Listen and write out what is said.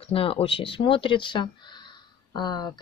Очень смотрится.